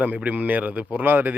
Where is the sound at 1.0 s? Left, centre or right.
Right.